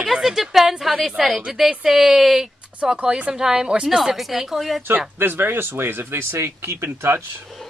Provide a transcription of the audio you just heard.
I guess it depends how they said it. Did they say, so I'll call you sometime, or specifically? No, say I call you at So there's various ways. If they say keep in touch,